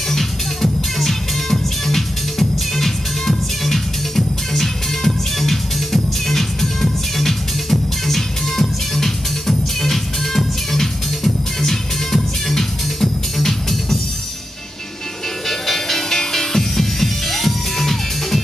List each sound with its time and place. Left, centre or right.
0.1 s music: centre
15.4 s music: centre